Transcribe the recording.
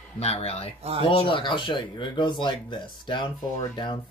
Not really. Well, look, I'll show you. It goes like this. Down, forward, down,